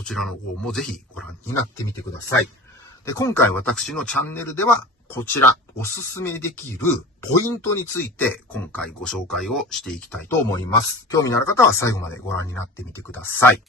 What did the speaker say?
ちらの方もぜひご覧になってみてください。で、今回私のチャンネルではこちらおすすめできるポイントについて今回ご紹介をしていきたいと思います。興味のある方は最後までご覧になってみてください。